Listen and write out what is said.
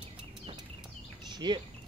Shit.